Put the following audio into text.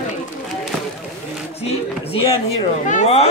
See, Zian Hero.